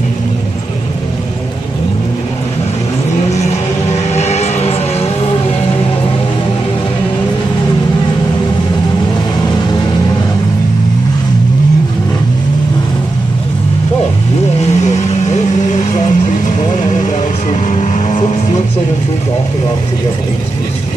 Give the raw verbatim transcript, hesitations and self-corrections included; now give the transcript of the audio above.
So, hier elf neunundzwanzig, neun einunddreißig, fünf vierzehn und fünf achtundachtzig auf eins bis vier.